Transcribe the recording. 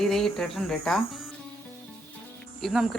ഇതേ ഇട്ടിട്ടുണ്ട് കേട്ടോ. ഇത് നമുക്ക്.